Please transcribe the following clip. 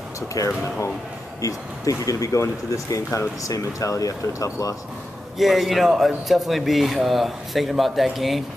Took care of them at home. You think you're going to be going into this game kind of with the same mentality after a tough loss? Yeah, you know, I'd definitely be thinking about that game.